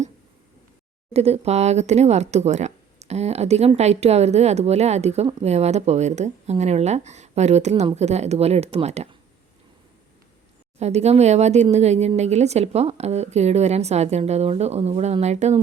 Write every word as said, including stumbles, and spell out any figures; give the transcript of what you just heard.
ഇത് പാകത്തിന് വറുത്ത് കോരാം. അധികം ടൈറ്റും ആവരുത്, അതുപോലെ അധികം വേവാതെ പോകരുത്. അങ്ങനെയുള്ള പരുവത്തിൽ നമുക്കിത് ഇതുപോലെ എടുത്തു മാറ്റാം. അധികം വേവാതെ ഇരുന്ന് കഴിഞ്ഞിട്ടുണ്ടെങ്കിൽ ചിലപ്പോൾ അത് കേട് വരാൻ സാധ്യതയുണ്ട്. അതുകൊണ്ട് ഒന്നുകൂടെ നന്നായിട്ട് ഒന്ന്.